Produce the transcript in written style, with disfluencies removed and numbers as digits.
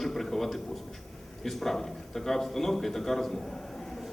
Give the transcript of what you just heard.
Приховати посмішку. І справді, така обстановка і така розмова.